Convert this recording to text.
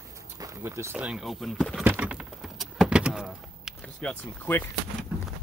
With this thing open, just got some quick